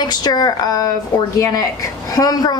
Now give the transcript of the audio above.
Mixture of organic homegrown